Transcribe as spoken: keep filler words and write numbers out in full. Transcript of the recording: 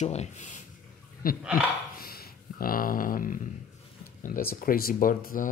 Joy. um, and there's a crazy bird.